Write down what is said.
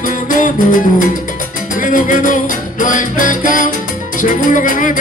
No, no, no, no. Pero que no, no hay pecado. Seguro que no hay.